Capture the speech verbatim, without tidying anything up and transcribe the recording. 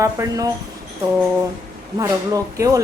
પાપડનો. તો મારો બ્લોગ કેવો?